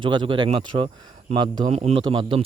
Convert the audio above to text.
যোগাযোগের একমাত্র মাধ্যম, উন্নত মাধ্যম।